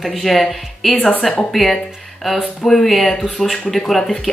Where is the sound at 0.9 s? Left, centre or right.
Left.